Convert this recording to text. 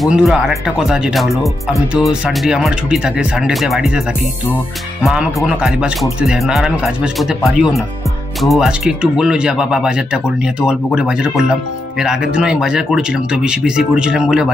বন্ধুরা, আর একটা কথা যেটা হলো, আমি তো সানডে আমার ছুটি থাকে, সানডেতে বাড়িতে থাকি, তো মা আমাকে কোনো কাজ বাজ করতে দেয় না, আর আমি কাজ বাজ করতে পারিও না। তো আজকে একটু বললো যে বাবা বাজারটা করে নিয়ে, তো অল্প করে বাজার করলাম। এর আগের দিনও আমি বাজার করেছিলাম, তো বেশি বেশি করেছিলাম বলে।